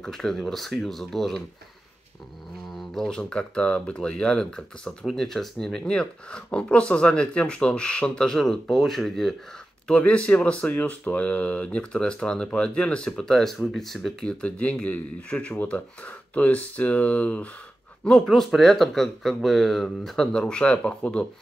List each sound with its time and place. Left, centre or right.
0.0 s speech: centre
2.9 s speech: centre
9.8 s speech: centre
14.4 s speech: centre
18.2 s speech: centre